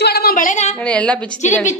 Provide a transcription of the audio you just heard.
ನೋಡಿ ಎಲ್ಲ ಬಿಚ್ತಿದ್ದಾಳೆ.